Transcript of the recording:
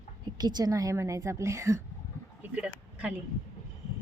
हे किचन आहे म्हणायचं आपले इकडं खाली.